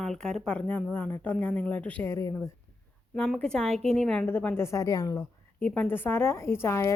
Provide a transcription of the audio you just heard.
ആൾക്കാർ പറഞ്ഞു തന്നതാണ് കേട്ടോ ഞാൻ നിങ്ങളായിട്ട് ഷെയർ ചെയ്യണത്. നമുക്ക് ചായക്ക് ഇനി വേണ്ടത് പഞ്ചസാരയാണല്ലോ. ഈ പഞ്ചസാര ഈ ചായ.